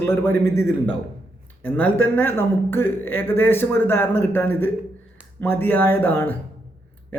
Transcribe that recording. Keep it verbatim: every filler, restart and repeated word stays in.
ഒരു പരിമിതി ഇതിലുണ്ടാവും. എന്നാൽ തന്നെ നമുക്ക് ഏകദേശം ഒരു ധാരണ കിട്ടാൻ ഇത് മതിയായതാണ്.